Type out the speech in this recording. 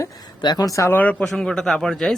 তো এখন সালোয়ারের প্রসঙ্গটাতে আবার যাই।